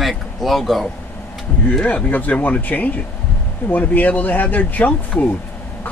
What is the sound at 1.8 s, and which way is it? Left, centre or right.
Speech, left.